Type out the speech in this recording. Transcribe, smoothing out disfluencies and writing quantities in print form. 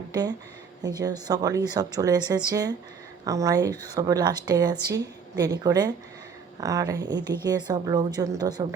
এই যে সকলেই সব চলে এসেছে, আমরা এই সবে লাস্টে গেছি দেরি করে। আর এইদিকে সব লোকজন তো সব।